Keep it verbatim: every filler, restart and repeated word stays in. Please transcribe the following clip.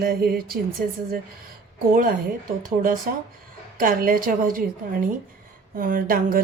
हे चिंचेचं जे कोळ आहे तो थोडासा कारल्याच्या भाजीत आणि डांगर.